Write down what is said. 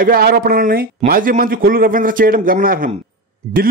అవే ఆరోపణలని మాజీ మంత్రి కొల్లు రవీంద్ర చేయడం గమనార్హం. ఢిల్లీ.